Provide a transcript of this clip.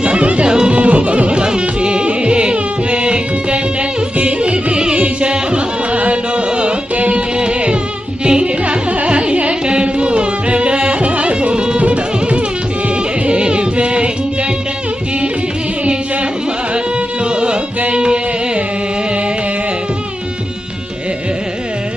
Shri Venkatagirish.